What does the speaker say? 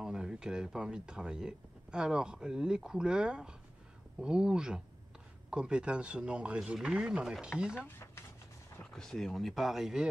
On a vu qu'elle n'avait pas envie de travailler. Alors, les couleurs, rouge, compétences non résolues, non acquises. C'est-à-dire que on n'est pas arrivé.